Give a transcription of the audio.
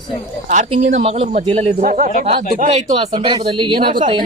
6 ತಿಂಗಳಿಂದ ಮಗಳು ಜೈಲಲ್ಲಿದ್ರು. ದುಃಖ ಇತ್ತು ಆ ಸಂದರ್ಭದಲ್ಲಿ. ಏನಾಗುತ್ತೆ?